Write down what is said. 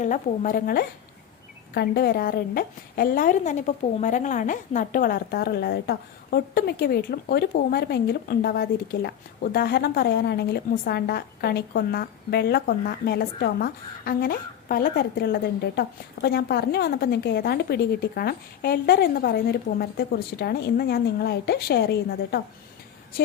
പൂമരങ്ങൾ കണ്ടുവരാറുണ്ട്. എല്ലാവരും തന്നെ ഇപ്പോൾ പൂമരങ്ങളാണ് നട്ടു വളർത്താറുള്ളത് കേട്ടോ. ഒട്ടുമിക്ക വീട്ടിലും ഒരു പൂമരമെങ്കിലും ഉണ്ടാവാതിരിക്കില്ല. ഉദാഹരണം പറയാനാണെങ്കിൽ മുസാണ്ട, കണിക്കൊന്ന, വെള്ളക്കൊന്ന, മെലസ്റ്റോമ, അങ്ങനെ പലതരത്തിലുള്ളതുണ്ട് കേട്ടോ. അപ്പോൾ ഞാൻ പറഞ്ഞു വന്നപ്പോൾ നിങ്ങൾക്ക് ഏതാണ്ട് പിടി കിട്ടിക്കാണും. എൽഡർ എന്ന് പറയുന്നൊരു പൂമരത്തെ കുറിച്ചിട്ടാണ് ഇന്ന് ഞാൻ നിങ്ങളായിട്ട് ഷെയർ ചെയ്യുന്നത് കേട്ടോ.